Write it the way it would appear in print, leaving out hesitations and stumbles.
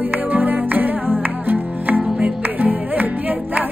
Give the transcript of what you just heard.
De borrachera, no me esperé despierta.